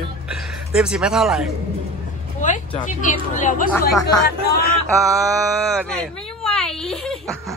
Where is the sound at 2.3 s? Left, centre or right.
Left.